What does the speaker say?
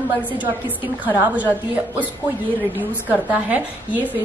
से जो आपकी स्किन खराब हो जाती है उसको ये रिड्यूस करता है ये।